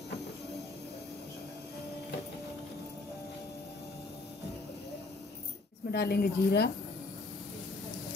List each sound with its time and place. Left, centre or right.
5.9 s a woman's voice: left